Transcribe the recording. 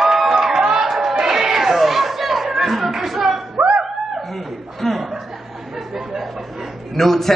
New